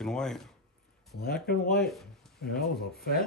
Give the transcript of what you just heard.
And white. Black and white. And that was a fat.